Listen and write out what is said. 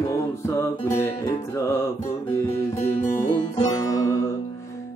Olsa, kule etrafı bizim olsa.